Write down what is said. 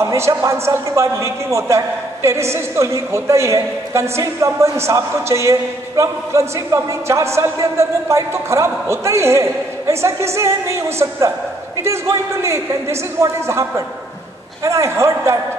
हमेशा 5 साल के बाद लीकिंग होता है, टेरेसेस तो लीक होता ही है, कंसील प्लम्बिंग साहब को चाहिए, कंसील प्लम्बिंग 4 साल के अंदर वो पाइप तो खराब होता ही है, ऐसा कैसे है नहीं हो सकता? It is going to leak and this is what is happened. And I heard that.